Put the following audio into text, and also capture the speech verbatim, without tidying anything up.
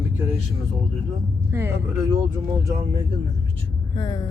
Bir kere işimiz olduydu. He. Ya böyle yolcu molcu almaya gelmedim hiç. He.